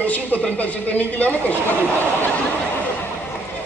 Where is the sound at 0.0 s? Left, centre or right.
Left.